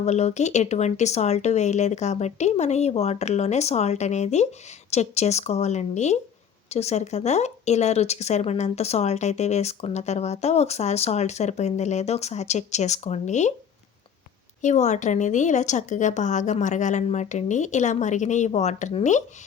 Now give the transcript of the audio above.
రవ్వలోకి ఎటువంటి సాల్ట్ వేయలేదు కాబట్టి మనం ఈ వాటర్లోనే సాల్ట్ అనేది చెక్ చేసుకోవాలండి. చూసారు కదా, ఇలా రుచికి సరిపడినంత సాల్ట్ అయితే వేసుకున్న తర్వాత ఒకసారి సాల్ట్ సరిపోయిందో లేదో ఒకసారి చెక్ చేసుకోండి. ఈ వాటర్ అనేది ఇలా చక్కగా బాగా మరగాలన్నమాట అండి. ఇలా మరిగిన ఈ వాటర్ని